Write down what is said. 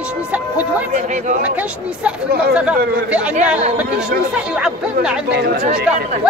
نساء قدوات، ما كانش نساء في المرتبة، لأن ما كاينش نساء يعبرن عن مدينة وجده.